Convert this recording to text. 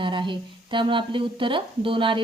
आहे. त्यामुळे आपले उत्तर दोन आले.